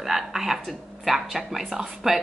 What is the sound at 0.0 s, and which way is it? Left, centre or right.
A woman's voice, centre.